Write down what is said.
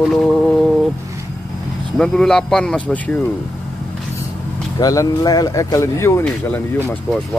98 Mas Bosku. Galan lele, galan hiu nih, galan hiu Mas Bos.